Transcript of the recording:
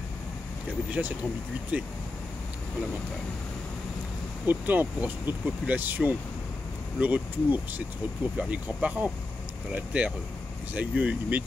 Il y avait déjà cette ambiguïté fondamentale. Autant pour d'autres populations, le retour, c'est le retour vers les grands-parents, vers la terre des aïeux immédiats.